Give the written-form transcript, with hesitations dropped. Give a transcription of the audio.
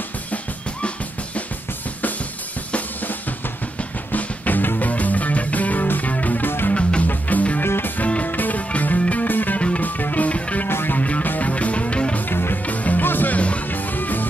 Push it.